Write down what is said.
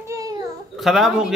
खराब हो गया।